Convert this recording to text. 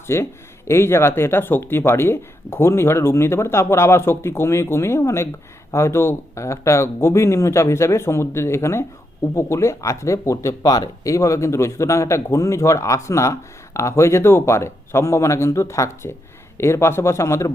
আসছে, এই জায়গাতে এটা শক্তি বাড়িয়ে ঘূর্ণিঝড়ে রূপ নিতে পারে। তারপর আবার শক্তি কমিয়ে কমিয়ে মানে হয়তো একটা গভীর নিম্নচাপ হিসাবে সমুদ্রের এখানে উপকূলে আছড়ে পড়তে পারে। এইভাবে কিন্তু রয়েছে। সুতরাং একটা ঘূর্ণিঝড় আসনা হয়ে যেতেও পারে, সম্ভাবনা কিন্তু থাকছে। এর পাশাপাশি আমাদের।